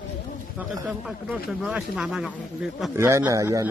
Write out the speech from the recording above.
Pakita mo kay Cruz, si mama na dito. Yan na, yan.